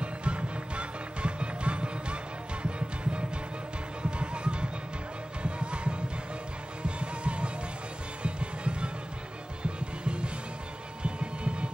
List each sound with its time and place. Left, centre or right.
0.0 s music: right
11.0 s heart sounds: right